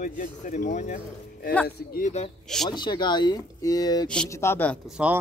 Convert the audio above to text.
2 dias de cerimônia seguida. Pode chegar aí e o convite tá aberto. Só.